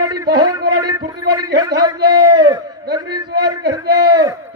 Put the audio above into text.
बाहुन मराठी पृथ्वी घेर धावजो, नगरी स्वार करजो।